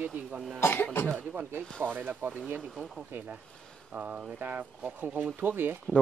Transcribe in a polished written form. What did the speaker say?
Thì còn sợ chứ còn cái cỏ này là cỏ tự nhiên thì cũng không thể là người ta có không thuốc gì ấy.